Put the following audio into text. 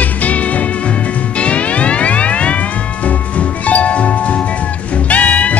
(no speech)